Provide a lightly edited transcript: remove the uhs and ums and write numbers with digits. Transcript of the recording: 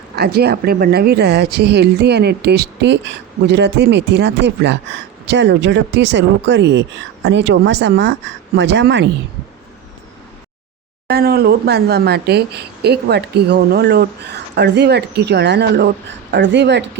આજે આપણે બનાવી રહ્યા છે હેલ્ધી અને ટેસ્ટી ગુજરાતી મેથીના થેપલા. ચાલો ઝડપથી શરૂ કરીએ અને ચોમાસામાં મજા માણીએ. થેપલાનો લોટ બાંધવા માટે એક વાટકી ઘઉંનો લોટ, અડધી વાટકી ચણાનો લોટ, અડધી વાટકી.